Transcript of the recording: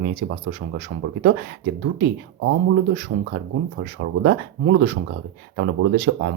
নিয়েছি বাস্তব সংখ্যা সম্পর্কিত, যে দুটি অমূলদ সংখ্যার গুণফল সর্বদা মূলদ সংখ্যা হবে। তার মানে বলে দিয়েছে।